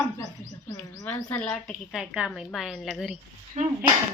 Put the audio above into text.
माणसाला वाटतं की काय काम आहे बायांना घरी. है का?